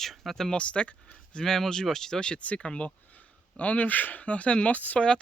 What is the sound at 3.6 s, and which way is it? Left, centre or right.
Speech, left.